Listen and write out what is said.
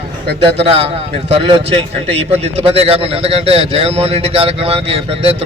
పెద్ద ఎత్తున మీరు తరలి వచ్చి, అంటే ఈ పొద్దు ఇంతమందే కాకుండా, ఎందుకంటే జగన్మోహన్ రెడ్డి కార్యక్రమానికి పెద్ద ఎత్తున.